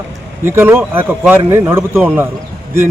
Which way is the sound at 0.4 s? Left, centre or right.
Centre.